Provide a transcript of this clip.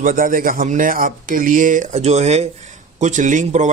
बता दें कि हमने आपके लिए जो है कुछ लिंक प्रोवाइड।